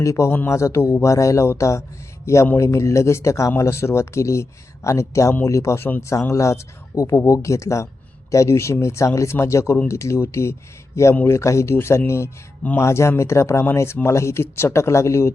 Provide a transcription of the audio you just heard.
मुली पाहून माझा तो उभा राहिला होता. यामुळे मी लगेच त्या कामाला सुरुवात केली आणि त्या मुलीपासून चांगलाच उपभोग घेतला. त्या दिवशी मी चांगलीच मज्जा करून घेतली होती. यामुळे काही दिवसांनी माझ्या मित्राप्रमाणेच मलाही ती चटक लागली होती.